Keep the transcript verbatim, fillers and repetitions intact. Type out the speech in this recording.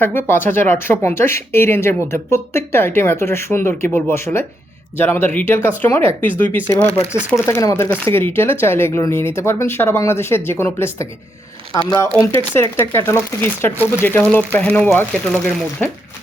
থাকবে পাঁচ হাজার আটশো পঞ্চাশ এই রেঞ্জের মধ্যে। প্রত্যেকটা আইটেম এতটা সুন্দর, কি বলবো আসলে। যারা আমাদের রিটেল কাস্টমার, এক পিস দুই পিস এভাবে পারচেস করে থাকেন আমাদের কাছ থেকে রিটেলে, চাইলে এগুলো নিয়ে নিতে পারবেন সারা বাংলাদেশের যে কোনো প্লেস থেকে। আমরা ওমটেক্সের একটা ক্যাটালগ থেকে স্টার্ট করবো, যেটা হলো পেহনোয়া ক্যাটালগের মধ্যে।